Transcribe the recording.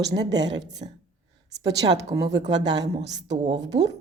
Кожне деревце. Спочатку ми викладаємо стовбур.